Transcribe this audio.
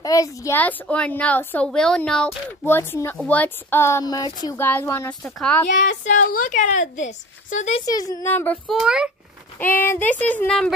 Is yes or no, so we'll know what merch you guys want us to cop. Yeah, so look at this. So this is number 4, and this is number